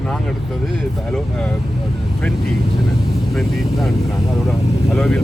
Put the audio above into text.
நாங்கள் எடுத்தது இப்போ 20 இன்ச், 20 இன்ச் தான் எடுத்துனாங்க. அதோட அலோவில்.